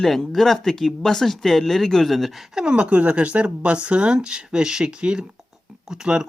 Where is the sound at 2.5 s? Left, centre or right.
Centre.